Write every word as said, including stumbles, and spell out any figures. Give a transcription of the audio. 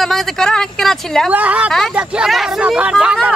मांगे करा अहाँ के केना छीन लेब? वएह तऽ देखियौ घर में घर।